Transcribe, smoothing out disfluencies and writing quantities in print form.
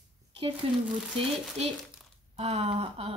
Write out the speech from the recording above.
Quelques nouveautés et à